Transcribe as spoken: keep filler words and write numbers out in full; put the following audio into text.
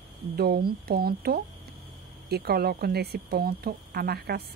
Dou um ponto e coloco nesse ponto a marcação.